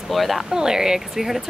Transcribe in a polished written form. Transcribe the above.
Explore that little area because we heard it's